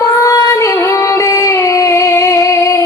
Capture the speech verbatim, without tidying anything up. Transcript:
നിന്റെ.